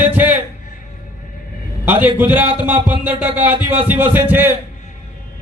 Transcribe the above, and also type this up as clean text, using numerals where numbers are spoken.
છે. આજે ગુજરાતમાં 15% આદિવાસી વસે છે.